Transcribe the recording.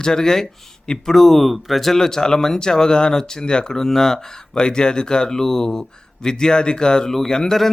జరిగాయి. ఇప్పుడు ప్రజల్లో చాలా మంచి అవగాహన వచ్చింది. అక్కడున్న వైద్యాధికారులు, విద్యాధికారులు అందరూ.